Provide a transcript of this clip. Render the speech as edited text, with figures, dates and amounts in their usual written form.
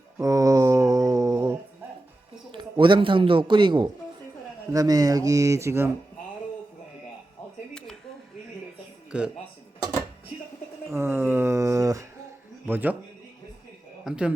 오뎅탕도 끓이고, 그 다음에 여기 지금 뭐죠? 아무튼.